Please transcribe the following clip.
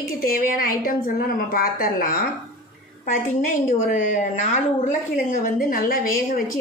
இதுக்கு தேவையான ஐட்டம்ஸ் எல்லாம் நம்ம பார்த்துடலாம். பார்த்தீங்கன்னா இங்கே ஒரு 4 உருளைக்கிழங்கு வந்து நல்லா வேக வச்சு.